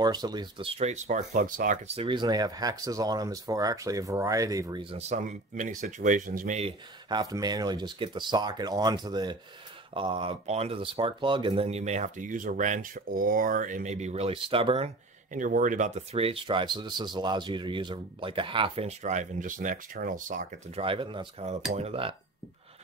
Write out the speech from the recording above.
At least the straight spark plug sockets. The reason they have hexes on them is for actually a variety of reasons. Many situations you may have to manually just get the socket onto the spark plug, and then you may have to use a wrench, or it may be really stubborn and you're worried about the 3/8 drive. So this allows you to use a half-inch drive and just an external socket to drive it, and that's kind of the point of that.